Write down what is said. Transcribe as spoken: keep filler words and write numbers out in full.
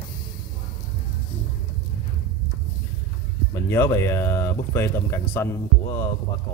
Mình nhớ về buffet tôm càng xanh của cô Ba Cò.